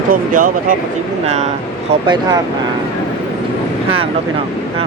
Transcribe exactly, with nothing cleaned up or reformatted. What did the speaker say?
ชมเดี๋ยวประทอบมาสิมุ่งหน้าเขาไปทางอ่า ห้างเนาะพี่น้องห้าง.